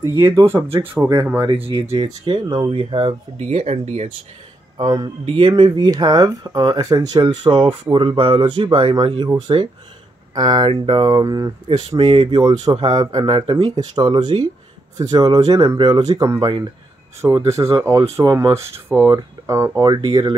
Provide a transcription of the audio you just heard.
ये दो subjects हो गए हमारे GAJH के। Now we have DA and DH. DA में we have Essentials of Oral Biology by Maggie Jose, and इसमें we also have anatomy, histology, physiology and embryology combined. So this is also a must for all DA related.